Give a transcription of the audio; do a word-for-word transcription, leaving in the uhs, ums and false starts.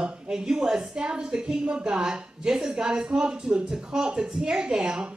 And you will establish the kingdom of God just as God has called you to, to call, to tear down.